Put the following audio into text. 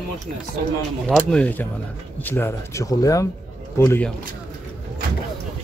Родной ekan mana ichlari, чехол i ham, bo'ligi ham.